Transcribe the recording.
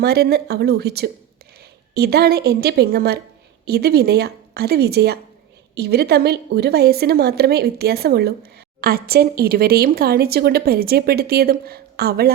മാരെന്ന് അവൾ ഊഹിച്ചു. ഇതാണ് എന്റെ പെങ്ങന്മാർ. ഇത് വിനയ, അത് വിജയ. ഇവർ തമ്മിൽ ഒരു വയസ്സിന് മാത്രമേ വ്യത്യാസമുള്ളൂ. അച്ഛൻ ഇരുവരെയും കാണിച്ചുകൊണ്ട് പരിചയപ്പെടുത്തിയതും അവൾ.